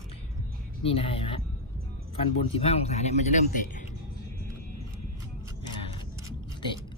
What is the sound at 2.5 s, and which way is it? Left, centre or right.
A man's voice, centre.